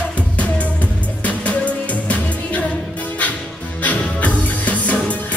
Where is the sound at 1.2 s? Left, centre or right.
Left.